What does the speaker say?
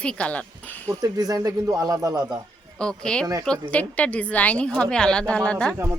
Colour. প্রত্যেক ডিজাইনটা কিন্তু আলাদা আলাদা। ওকে, প্রত্যেকটা ডিজাইনই হবে আলাদা আলাদা।